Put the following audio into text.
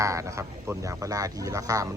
นะครับต้นยางพาราที่ราคามัน